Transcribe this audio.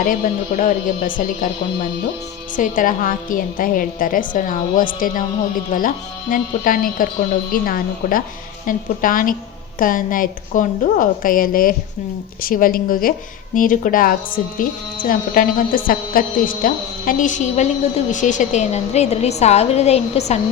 ಯಾರೇ ಬಂದರೂ ಕೂಡ ಅವರಿಗೆ ಬಸ್ಸಲ್ಲಿ ಕರ್ಕೊಂಡು ಬಂದು ಸೊ ಈ ಥರ ಹಾಕಿ ಅಂತ ಹೇಳ್ತಾರೆ. ಸೊ ನಾವು ಅಷ್ಟೇ, ನಾವು ಹೋಗಿದ್ವಲ್ಲ, ನನ್ನ ಪುಟಾಣಿ ಕರ್ಕೊಂಡೋಗಿ ನಾನು ಕೂಡ ನನ್ನ ಪುಟಾಣಿ ಕನ್ನ ಎತ್ಕೊಂಡು ಅವ್ರ ಕೈಯಲ್ಲೇ ಶಿವಲಿಂಗಗೆ ನೀರು ಕೂಡ ಹಾಕ್ಸಿದ್ವಿ. ಸೊ ನಮ್ಮ ಪುಟಾಣಿಗಂತೂ ಸಖತ್ತು ಇಷ್ಟ. ಆ್ಯಂಡ್ ಈ ಶಿವಲಿಂಗದ ವಿಶೇಷತೆ ಏನಂದರೆ, ಇದರಲ್ಲಿ 1008 ಸಣ್ಣ.